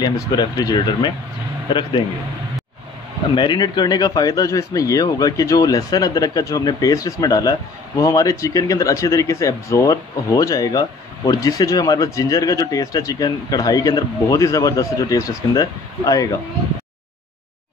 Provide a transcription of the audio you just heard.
हम इसको रेफ्रिजरेटर में रख देंगे। मैरिनेट करने का फ़ायदा जो इसमें यह होगा कि जो लहसुन अदरक का जो हमने पेस्ट इसमें डाला वो हमारे चिकन के अंदर अच्छे तरीके से एब्जॉर्ब हो जाएगा और जिससे जो हमारे पास जिंजर का जो टेस्ट है चिकन कढ़ाई के अंदर बहुत ही ज़बरदस्त जो टेस्ट इसके अंदर आएगा।